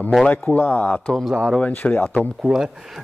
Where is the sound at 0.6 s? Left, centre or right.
Left.